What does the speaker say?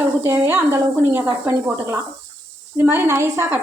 அளவுக்கு தேவையோ அந்த அளவுக்கு நீங்கள் கட் பண்ணி போட்டுக்கலாம். இது மாதிரி நைஸாக கட்.